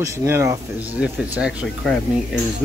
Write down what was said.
Pushing that off as if it's actually crab meat. It is